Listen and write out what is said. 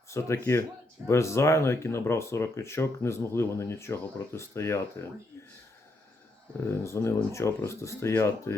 Все-таки без Зайона, який набрав 40 очок, не змогли вони нічого протистояти. Не змогли нічого протистояти.